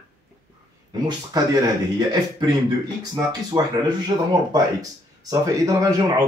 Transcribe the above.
المشتقه ديال هذه هي f prime de x ناقص 1 على 2 جذر مربع x. صافي، إذا غنجيو نعوض.